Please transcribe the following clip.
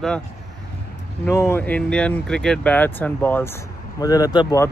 No Indian cricket bats and balls. मुझे लगता है बहुत।